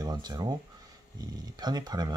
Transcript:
네 번째로 이 편입하려면.